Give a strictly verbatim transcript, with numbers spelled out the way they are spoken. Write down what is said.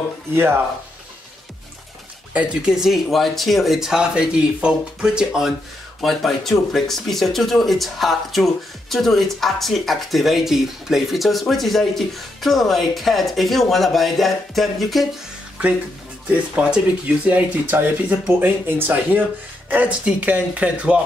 Yeah. As you can see right here, it's half a the phone put it on one by two bricks piece to do it's hard to to do it's actually activate the play features, which is a Blu-ray cat. If you wanna buy that, then you can click this button because you see the tire piece put in inside here, and the can can drop.